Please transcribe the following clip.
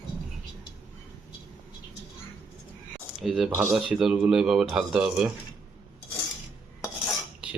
এই যে ভাজা শীতলগুলো এইভাবে ঢালতে হবে।